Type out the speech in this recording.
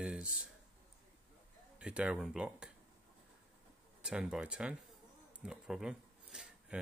Is a Delrin block, 10 by 10, not a problem.